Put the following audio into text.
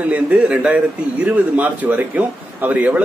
இருந்து 2020 மார்ச் வரைக்கும் அவர் எவ்வளவு